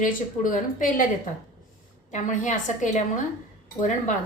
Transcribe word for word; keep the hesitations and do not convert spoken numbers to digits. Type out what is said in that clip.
जिऱ्याची पूड घालून प्यायला देतात. त्यामुळे हे असं केल्यामुळं वरण बाद.